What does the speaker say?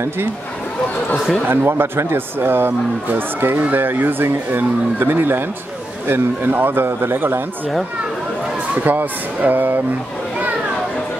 20. Okay. And 1 by 20 is the scale they are using in the Miniland, in all the Legolands. Yeah. Because